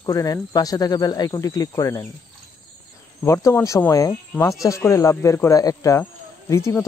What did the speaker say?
করে নেন, পাশে থাকা বেল আইকনটি ক্লিক করে নেন। বর্তমান সময়ে মাছ চাষ করে লাভ বের করা একটা রীতিমতো।